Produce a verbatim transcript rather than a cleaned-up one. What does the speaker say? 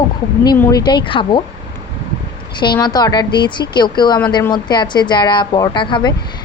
ঘুগনি মুড়িটাই খাবো, সেই মতো অর্ডার দিয়েছি। কেউ কেউ আমাদের মধ্যে আছে যারা পরোটা খাবে।